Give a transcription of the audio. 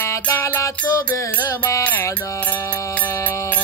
झाला तो बेमान.